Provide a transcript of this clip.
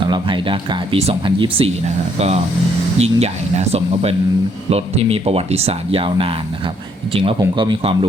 สำหรับไฮด้ากายปี 2024 นะครับก็ยิ่งใหญ่นะสมกับเป็นรถที่มีประวัติศาสตร์ยาวนานนะครับ จริงๆแล้วผมก็มีความรู้